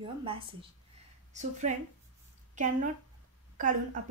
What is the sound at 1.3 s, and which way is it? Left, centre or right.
Speech, centre.